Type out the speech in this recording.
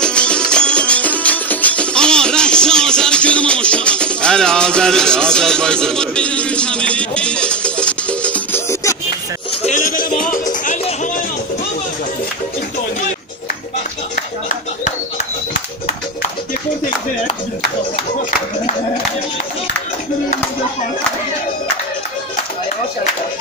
Amma rəqsi Azəri görüm maşallah. Hələ Azəridir, Azərbaycan. Elə belə bax, əllər havaya. Dekor.